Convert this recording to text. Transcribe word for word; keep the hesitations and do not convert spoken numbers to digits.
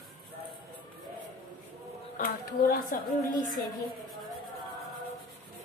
और थोड़ा सा उंगली से भी।